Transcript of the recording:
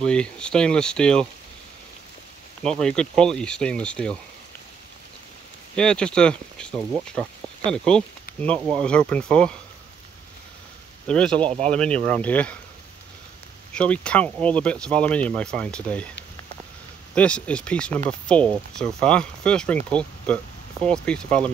Stainless steel, not very good quality stainless steel. Yeah, just an old watch strap. Kind of cool. Not what I was hoping for. There is a lot of aluminium around here. Shall we count all the bits of aluminium I find today? This is piece number 4 so far. First ring pull, but fourth piece of aluminium.